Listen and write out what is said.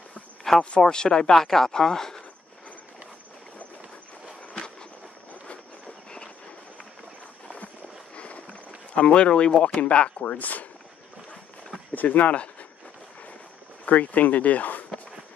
How far should I back up, huh? I'm literally walking backwards, which is not a great thing to do.